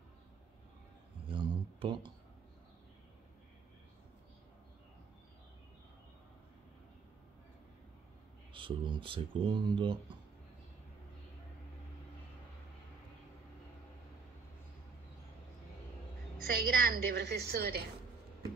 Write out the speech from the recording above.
Vediamo un po'. Solo un secondo. Sei grande, professore.